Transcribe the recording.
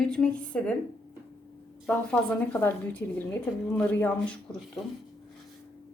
Büyütmek istedim. Daha fazla ne kadar büyütebilirim diye. Tabii bunları yanlış kuruttum.